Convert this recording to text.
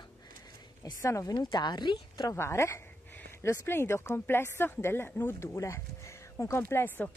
E sono venuta a ritrovare lo splendido complesso del Noddule, un complesso